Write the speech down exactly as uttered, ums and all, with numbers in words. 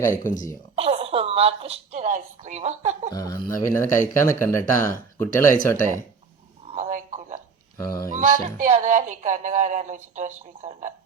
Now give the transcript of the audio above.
കഴിക്കും ചെയ്യും. ഉമ്മാക്ക് ഇഷ്ടമില്ല ഐസ്ക്രീം. ആ, എന്നാ പിന്നെ അത് കഴിക്കാൻ നിക്കണ്ട കേട്ടാ, കുട്ടികൾ കഴിച്ചോട്ടെ. ഉമ്മ കഴിക്കൂല. ആ. ഉമ്മാന്റെ അത് അലിക്കാന്റെ കാര്യം ആലോചിച്ചിട്ട് വിഷമിക്കണ്ട.